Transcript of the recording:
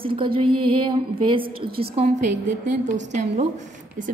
का जो ये है हम वेस्ट जिसको हम फेंक देते हैं, तो उससे हम लोग इसे।